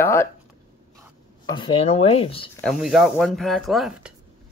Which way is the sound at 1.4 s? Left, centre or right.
Centre.